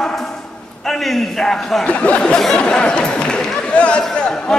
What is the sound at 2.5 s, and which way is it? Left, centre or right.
Chatter, centre.